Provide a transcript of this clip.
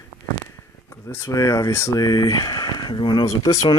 Go this way, obviously everyone knows what this one